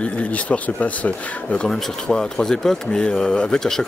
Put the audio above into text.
L'histoire se passe quand même sur trois époques, mais avec à chaque